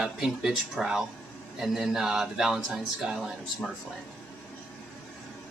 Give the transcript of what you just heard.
Pink Bitch Prowl, and then the Valentine Skyline of Smurfland.